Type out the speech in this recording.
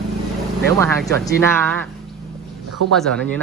Nếu mà hàng chuẩn China á, không bao giờ nó như thế này.